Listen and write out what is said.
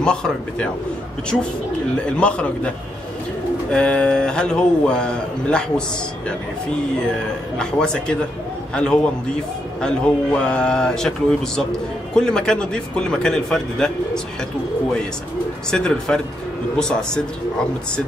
المخرج بتاعه، بتشوف المخرج ده هل هو ملحوس، يعني في لحوسه كده، هل هو نظيف، هل هو شكله إيه بالظبط. كل ما كان نظيف كل ما كان الفرد ده صحته كويسة. صدر الفرد بتبص على الصدر، عظمه الصدر.